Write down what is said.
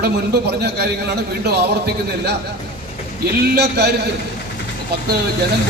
ഇവിടെ മുൻപ് പറഞ്ഞ കാര്യങ്ങളാണ്, വീണ്ടും ആവർത്തിക്കുന്നില്ല. എല്ലാ കാര്യത്തിലും 10 ജനം.